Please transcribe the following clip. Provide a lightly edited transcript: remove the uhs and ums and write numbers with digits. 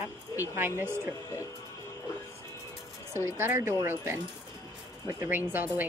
Behind this trip plate. So we've got our door open with the rings all the way.